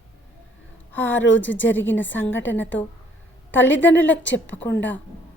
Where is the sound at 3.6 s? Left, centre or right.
Left.